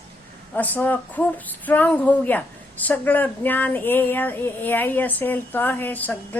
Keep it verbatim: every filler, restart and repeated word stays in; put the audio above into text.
असं खूप स्ट्रॉंग होऊया. सगळं ज्ञान ए ए आय असेल तर हे सगळं.